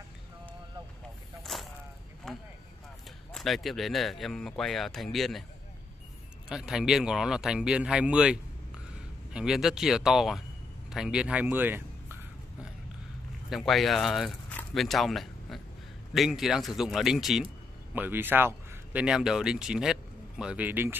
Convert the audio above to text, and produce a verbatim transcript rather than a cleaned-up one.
Đây, tiếp đến này em quay thành biên này. Thành biên của nó là thành biên hai mươi. Thành biên rất chi là to rồi. Thành biên hai mươi này. Em quay uh, bên trong này. Đinh thì đang sử dụng là đinh chín. Bởi vì sao? Bên em đều đinh chín hết. Bởi vì đinh